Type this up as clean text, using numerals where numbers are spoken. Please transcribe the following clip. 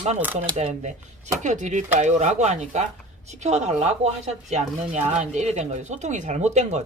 35,000원짜리인데 시켜드릴까요? 라고 하니까 시켜달라고 하셨지 않느냐, 이제 이래 된 거죠. 소통이 잘못된 거죠.